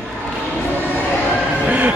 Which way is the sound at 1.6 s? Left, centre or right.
Centre.